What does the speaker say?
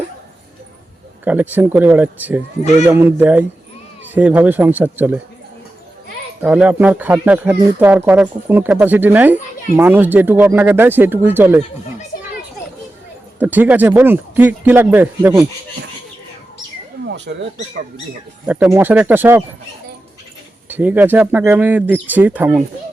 Collection করে বেড়াচ্ছে, যে যেমন দেয় সেইভাবে সংসার চলে। তাহলে আপনার খাটনা খাটনি তো আর করার কোনো ক্যাপাসিটি নেই, মানুষ যেটুকু আপনাকে দেয় সেটুকুই চলে। তো ঠিক আছে, বলুন কি কি লাগবে দেখুন। মশারি একটা সব দিলেই হবে। একটা মশারি একটা সব, ঠিক আছে, আপনাকে আমি দিচ্ছি, থামুন।